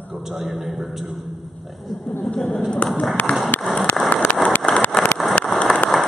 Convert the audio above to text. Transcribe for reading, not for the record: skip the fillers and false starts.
Go tell your neighbor too. Thanks.